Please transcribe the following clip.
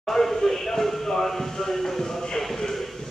Ayrıca Şerif sahilinde.